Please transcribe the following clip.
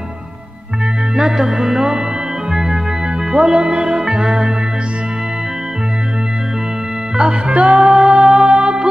Να το βουνό που όλο με ρωτάς, αυτό.